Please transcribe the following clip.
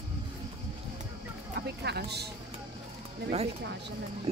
I pay cash. Let me pay cash and then.